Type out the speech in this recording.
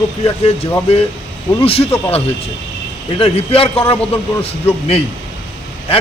প্রক্রিয়াকে যেভাবে কলুষিত করা হয়েছে, এটা রিপেয়ার করার মতন কোনো সুযোগ নেই।